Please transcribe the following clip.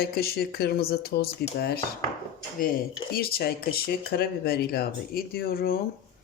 Çay kaşığı kırmızı toz biber ve 1 çay kaşığı karabiber ilave ediyorum.